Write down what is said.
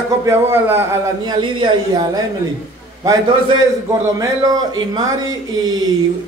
Copia vos a la niña Lidia y a la Emily. Va, entonces, Gordomelo y Mari y